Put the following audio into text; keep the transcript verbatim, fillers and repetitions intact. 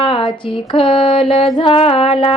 चिखल झाला.